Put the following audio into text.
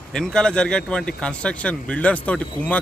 వెనకాల జరిగేటువంటి construction builders తోటి.